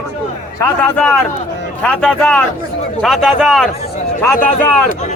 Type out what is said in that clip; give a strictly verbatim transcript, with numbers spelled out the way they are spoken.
সাত হাজার, সাত হাজার, সাত হাজার, সাত হাজার।